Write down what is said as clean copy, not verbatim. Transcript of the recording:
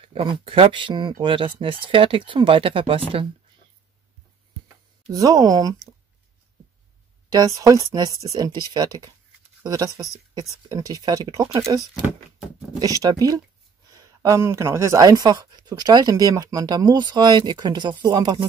Körbchen oder das Nest fertig zum Weiterverbasteln. So, das Holznest ist endlich fertig. Also das, was jetzt endlich fertig getrocknet ist, ist stabil. Genau, es ist einfach zu gestalten. Entweder macht man da Moos rein. Ihr könnt es auch so einfach nur